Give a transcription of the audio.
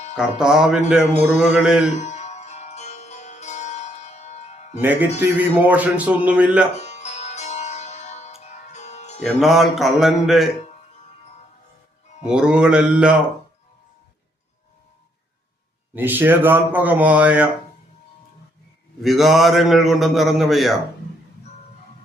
കർത്താവിൻ്റെ മുറിവുകളിൽ negative emotions ഒന്നുമില്ല. എന്നാൽ കള്ളന്റെ മുറിവുകളെല്ലാം നിഷേധാത്മകമായ വികാരങ്ങൾ കൊണ്ട് നിറഞ്ഞവയാണ്.